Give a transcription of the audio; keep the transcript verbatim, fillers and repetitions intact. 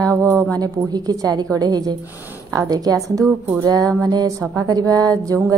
ହେବ, ମାନେ ବୋହିକି ଚାରିକଡ଼େ ହେଇଯାଏ। ଆଉ ଦେଖି ଆସନ୍ତୁ, ପୁରା ମାନେ ସଫା କରିବା ଯେଉଁ।